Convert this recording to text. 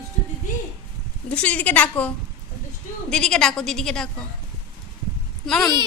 দুষ্টু দিদিকে ডাকো, দিদিকে ডাকো, দিদিকে ডাকো। মামা।